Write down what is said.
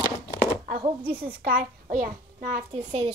I hope this is guy. Oh yeah, now I have to say the